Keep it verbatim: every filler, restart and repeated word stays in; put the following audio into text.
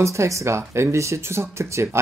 몬스타엑스가 엠비씨 추석 특집.